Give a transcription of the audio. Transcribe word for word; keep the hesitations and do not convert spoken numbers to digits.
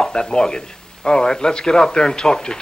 Off that mortgage. All right, let's get out there and talk to